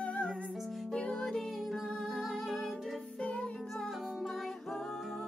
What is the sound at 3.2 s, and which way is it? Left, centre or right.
Music, centre.